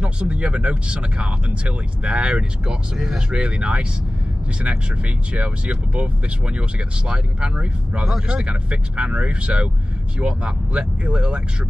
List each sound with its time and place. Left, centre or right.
0.0 s speech: right
5.3 s speech: right
7.1 s speech: right
8.5 s speech: right